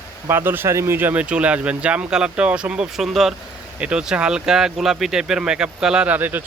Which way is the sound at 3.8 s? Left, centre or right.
Centre.